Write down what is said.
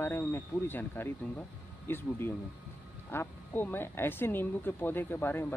बारे में मैं पूरी जानकारी दूंगा इस वीडियो में। आपको मैं ऐसे नींबू के पौधे के बारे में।